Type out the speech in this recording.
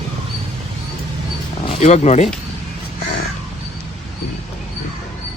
ಇವಾಗ ನೋಡಿ.